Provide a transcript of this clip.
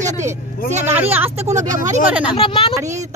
সে গাড়ি আসতে কোনো ব্যবহারই করে না। গাড়ি।